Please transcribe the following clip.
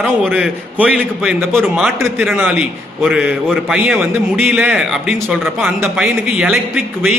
ஒரு கோயிலுக்கு போயிருந்தப்போ ஒரு மாற்றுத்திறனாளி ஒரு பையன் வந்து முடியல அப்படின்னு சொல்றப்போ அந்த பையனுக்கு எலக்ட்ரிக்.